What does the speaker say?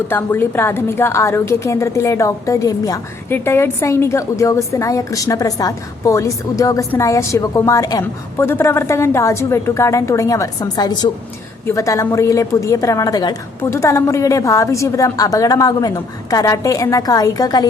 കുത്താമ്പുള്ളി പ്രാഥമിക ആരോഗ്യ കേന്ദ്രത്തിലെ ഡോക്ടർ രമ്യ, റിട്ടയേർഡ് സൈനിക ഉദ്യോഗസ്ഥനായ കൃഷ്ണപ്രസാദ്, പോലീസ് ഉദ്യോഗസ്ഥനായ ശിവകുമാർ എം, പൊതുപ്രവർത്തകൻ രാജു വെട്ടുകാടൻ തുടങ്ങിയവർ സംസാരിച്ചു. യുവതലമുറയിലെ പുതിയ പ്രവണതകൾ പുതുതലമുറയുടെ ഭാവി ജീവിതം അപകടമാകുമെന്നും കരാട്ടെ എന്ന കായിക കലയെ